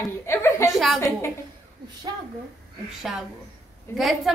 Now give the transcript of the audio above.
Ushago. Ushago. Ushago. Guys,